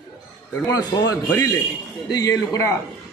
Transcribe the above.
ତେଣୁ କ'ଣ ଧରିଲେ ଯେ ଇଏ ଲୋକଟା।